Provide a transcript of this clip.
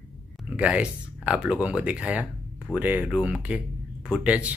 Guys, आप लोगों को दिखाया पूरे रूम के फुटेज।